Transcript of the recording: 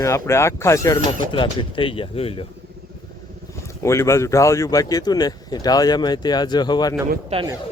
આપણે આખા શેડમાં પતરા ફીટ થઈ ગયા, જોઈ લો. ઓલી બાજુ ઢાળિયું બાકી હતું ને, એ ઢાળિયામાં તે આજે સવારના મતતા ને.